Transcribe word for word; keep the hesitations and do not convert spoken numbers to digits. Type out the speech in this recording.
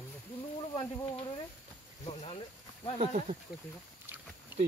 Dulu lu bantu bawa dulu. Mana mana?